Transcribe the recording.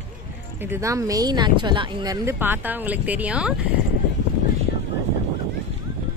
இதுதான் மெயின். ஆக்சுவலாக இங்கேருந்து பார்த்தா உங்களுக்கு தெரியும்.